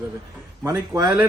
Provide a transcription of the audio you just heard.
যাবে। মানে কয়েলের।